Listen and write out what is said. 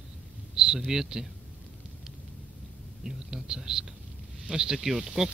Совєти і одна царська. Ось такий от коп.